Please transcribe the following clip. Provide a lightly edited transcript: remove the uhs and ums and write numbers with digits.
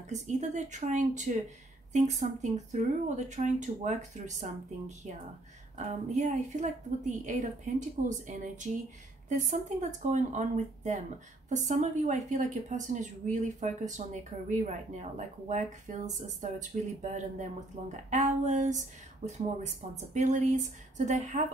Because either they're trying to think something through or they're trying to work through something here. Yeah, I feel like with the Eight of Pentacles energy, there's something that's going on with them. For some of you, I feel like your person is really focused on their career right now. Like work feels as though it's really burdened them with longer hours, with more responsibilities. So they have